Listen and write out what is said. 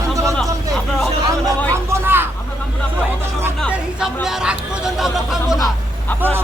আন্দোলন চলবে। আমরা থামবো না। রক্তের হিসাব নেওয়ার আগ পর্যন্ত আমরা থামবো না। আপনারা।